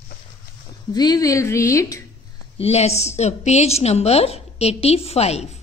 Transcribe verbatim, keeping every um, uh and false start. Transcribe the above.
We will read less, uh, page number eighty-five.